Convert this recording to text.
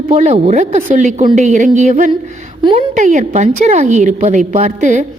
போல உறக்க சொல்லிக்கொண்டே இறங்கியவன் முன் டயர் பஞ்சராகி இருப்பதை பார்த்து,